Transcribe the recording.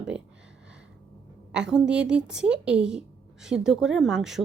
এখন দিয়ে দিচ্ছি এই সিদ্ধ করে মাংস।